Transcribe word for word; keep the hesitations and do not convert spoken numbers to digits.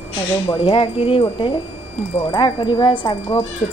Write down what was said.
ତାକୁ ବଢ଼ିଆ କିରି ଗୋଟେ ବଡ଼ା କରିବା ଶାଗ।